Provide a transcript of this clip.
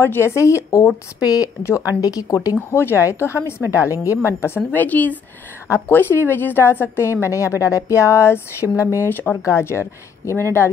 और जैसे ही ओट्स पे जो अंडे की कोटिंग हो जाए तो हम इसमें डालेंगे मनपसंद वेजीज। आप कोई सी भी वेजीज डाल सकते हैं। मैंने यहाँ पे डाला है प्याज, शिमला मिर्च और गाजर, ये मैंने डाली।